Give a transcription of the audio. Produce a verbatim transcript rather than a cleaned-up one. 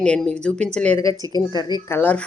నేను మీకు చూపించలేదుగా chicken curry colour.